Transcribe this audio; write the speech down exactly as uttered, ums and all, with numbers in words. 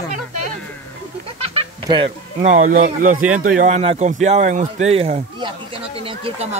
Pero, no, lo, lo siento, Joana, confiaba en usted, hija. Y aquí que no tenían que ir camarones.